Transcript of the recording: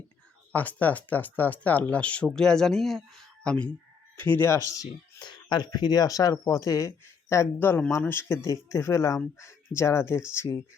আস্তে আস্তে আস্তে আস্তে আল্লাহর শুকরিয়া জানিয়ে আমি ফিরে আসছি। আর ফিরে আসার পথে একদল মানুষকে দেখতে পেলাম, যারা দেখছি।